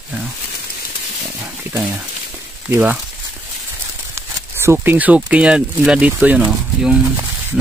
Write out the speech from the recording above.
Kita niya. Di ba? Suking-suki niya nila dito yun, oh. Yung